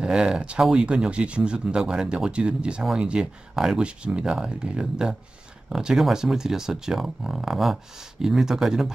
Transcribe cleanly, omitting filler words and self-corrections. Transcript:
차후 이건 역시 징수된다고 하는데 어찌 되는지 상황인지 알고 싶습니다. 이렇게 해줬는데 제가 말씀을 드렸었죠. 아마 1m까지는.